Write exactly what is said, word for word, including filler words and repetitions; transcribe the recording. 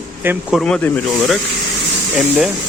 Hem koruma demiri olarak hem de